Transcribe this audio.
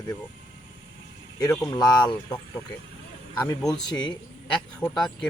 দেব, এরকম লাল টকটকে। আমি বলছি এক ফোঁটা।